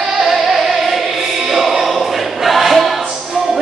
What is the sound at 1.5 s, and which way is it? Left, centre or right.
Choir, centre.